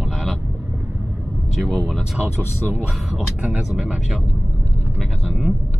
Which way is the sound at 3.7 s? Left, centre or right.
Centre.